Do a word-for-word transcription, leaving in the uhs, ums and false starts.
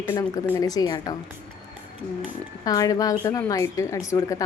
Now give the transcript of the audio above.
നമുക്കിതിങ്ങനെ ചെയ്യാം കേട്ടോ. താഴെ ഭാഗത്ത് നന്നായിട്ട് അടിച്ചു കൊടുക്കുക.